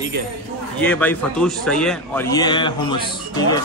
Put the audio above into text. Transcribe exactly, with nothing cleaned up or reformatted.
ठीक है। ये भाई फतूश सही है और ये है हुमस, ठीक है।